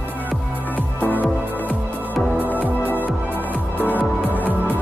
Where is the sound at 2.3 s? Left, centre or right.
Left.